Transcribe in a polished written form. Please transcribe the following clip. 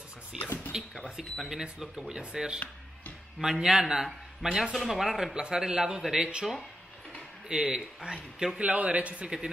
Así es. Así que también es lo que voy a hacer mañana. Mañana solo me van a reemplazar el lado derecho. Ay, creo que el lado derecho es el que tiene.